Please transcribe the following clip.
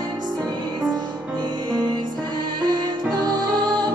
Seas, his hand the